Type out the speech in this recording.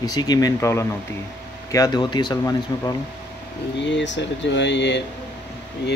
इसी की main problem होती है। क्या होती है सलमान इसमें प्रॉब्लम? ये सर जो है ये।